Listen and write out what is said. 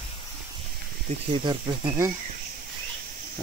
देखिए इधर पे है।